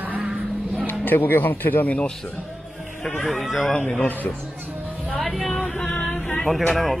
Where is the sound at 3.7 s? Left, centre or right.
Centre.